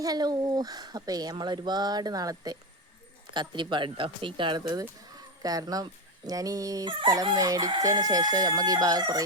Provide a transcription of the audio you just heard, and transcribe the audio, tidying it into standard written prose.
Hello, അപ്പോൾ നമ്മളൊരുപാട് നാളത്തെ കത്തിരിപ്പാട്ടോ ഈ കാണുന്നത്. കാരണം ഞാൻ ഈ സ്ഥലം മേടിച്ചതിന് ശേഷം നമുക്ക് ഈ ഭാഗം കുറേ.